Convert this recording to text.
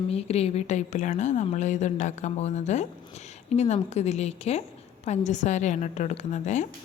ഈ ഗ്രേവി ടൈപ്പിലാണ് നമ്മൾ ഇതുണ്ടാക്കാൻ പോകുന്നത്. ഇനി നമുക്കിതിലേക്ക് പഞ്ചസാരയാണ് ഇട്ട് കൊടുക്കുന്നത്.